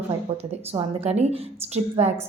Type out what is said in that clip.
అయిపోతుంది. సో అందుకని strip wax.